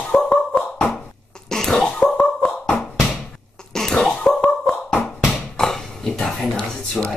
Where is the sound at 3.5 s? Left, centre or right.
Centre.